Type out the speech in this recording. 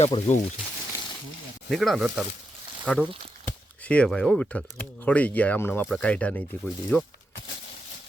આપણે જોવું છે. નીકળા ને રતારું કાઢો તો છે ભાઈ. હો વિઠ્ઠલ, હળી ગયા આમને આપણે કાઢ્યા નહીં કોઈ દી. જો.